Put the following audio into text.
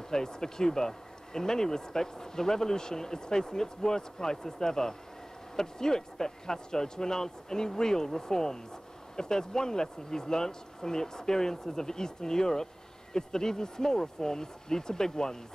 Place for Cuba. In many respects, the revolution is facing its worst crisis ever. But few expect Castro to announce any real reforms. If there's one lesson he's learnt from the experiences of Eastern Europe, it's that even small reforms lead to big ones.